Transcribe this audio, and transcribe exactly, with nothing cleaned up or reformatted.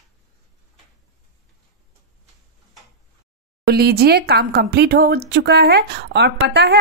तो लीजिए, काम कंप्लीट हो चुका है। और पता है।